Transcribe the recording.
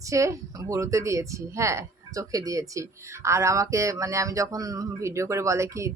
ভুরুতে দিয়েছি, হ্যাঁ চোখে দিয়েছি। আর আমাকে মানে আমি যখন ভিডিও করে বলে কি।